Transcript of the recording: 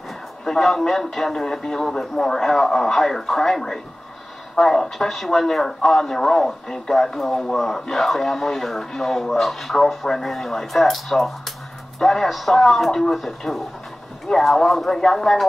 The young men tend to be a little bit more higher crime rate. Right. Especially when they're on their own. They've got no family or no girlfriend or anything like that. So that has something to do with it too. Yeah, well, the young men.